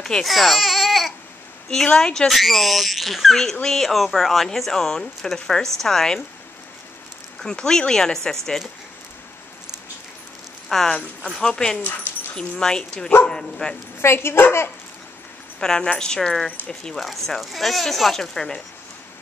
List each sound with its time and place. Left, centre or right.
0.0 s speech: centre
0.3 s speech: centre
2.0 s speech: centre
2.2 s speech: centre
7.5 s speech: centre
10.7 s speech: centre
14.0 s speech: left
15.6 s speech: centre
16.9 s speech: centre